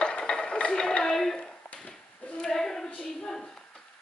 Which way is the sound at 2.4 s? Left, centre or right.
Centre.